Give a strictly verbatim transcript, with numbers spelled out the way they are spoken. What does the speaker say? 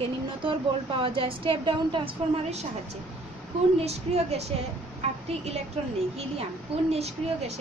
নিম্নতর ভোল্ট পাওয়া যায় স্টেপ ডাউন ট্রান্সফরমারের সাহায্যে। কোন নিষ্ক্রিয় গ্যাসে আটটি ইলেকট্রন নেই? হিলিয়াম। কোন নিষ্ক্রিয় গ্যাসে?